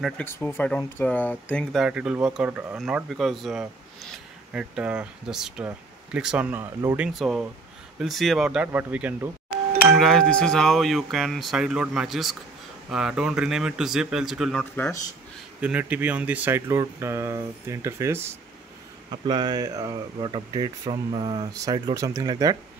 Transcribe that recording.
Netflix spoof, I don't think that it will work or not, because it just clicks on loading. So we'll see about that, what we can do. And guys, this is how you can sideload Magisk. Don't rename it to zip, else it will not flash. You need to be on the sideload the interface. Apply what update from sideload, something like that.